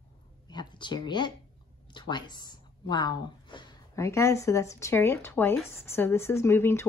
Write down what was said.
We have the Chariot twice. Wow. All right, guys, so that's the Chariot twice. So this is moving